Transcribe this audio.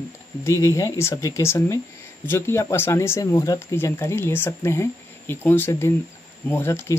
दी गई है इस एप्लीकेशन में, जो कि आप आसानी से मुहूर्त की जानकारी ले सकते हैं कि कौन से दिन मुहूर्त की।